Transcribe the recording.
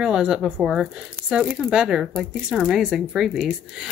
Realize that before. So even better, like these are amazing freebies.